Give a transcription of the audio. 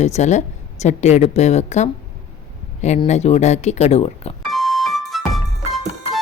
വെച്ചാൽ ചട്ടി അടുപ്പേ വെക്കാം. എണ്ണ ചൂടാക്കി കടുക് കൊടുക്കാം.